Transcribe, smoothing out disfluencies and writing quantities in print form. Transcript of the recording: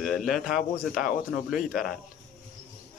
ለታቦት ጣዖት ነው ብሎ ይጠራል።